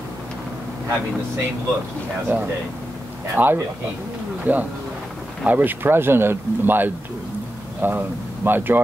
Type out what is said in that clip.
Having the same look he has today at 15. Yeah, I was present at my.